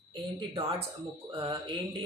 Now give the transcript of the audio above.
ఏంటి డాట్స్ ముక్కు ఏంటి?